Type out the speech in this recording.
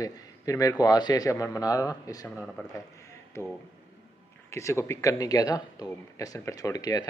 फिर मेरे को हाथ से ऐसे बना रहा हूँ, इससे बनाना पड़ता है। तो किसी को पिक करने गया था तो स्टेशन पर छोड़ के आया था।